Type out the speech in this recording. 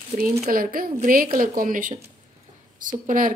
Green கலருக்கு grey colour combination சூப்பராக.